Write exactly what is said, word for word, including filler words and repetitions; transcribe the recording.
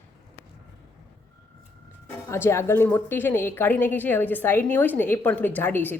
આ જે આગળની મોટી છે ને એ કાઢી નાખી છે. હવે જે સાઈડની હોય છે ને એ પણ થોડી જાડી છે.